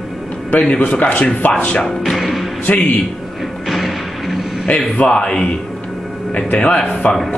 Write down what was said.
Prendi questo calcio in faccia. Sì. E vai. E te ne vai a fanculo.